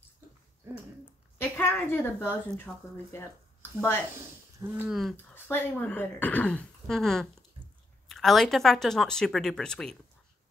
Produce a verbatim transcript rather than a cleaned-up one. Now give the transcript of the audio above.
Mm. It kind of reminds me of the Belgian chocolate we get, but Mm. slightly more bitter. Mm-hmm. I like the fact it's not super duper sweet.